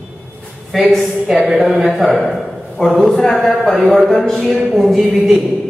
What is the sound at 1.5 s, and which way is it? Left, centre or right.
Speech, centre.